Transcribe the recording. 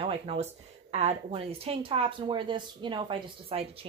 I can always add one of these tank tops and wear this, you know, if I just decide to change.